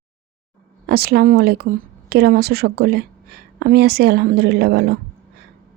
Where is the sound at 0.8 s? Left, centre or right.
Right.